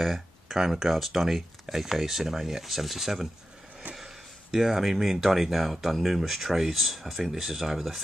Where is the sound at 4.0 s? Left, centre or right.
Centre.